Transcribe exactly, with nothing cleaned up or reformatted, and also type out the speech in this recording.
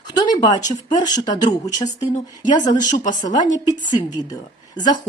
Хто не бачив першу та другу частину, я залишу посилання під цим відео. Заходьте.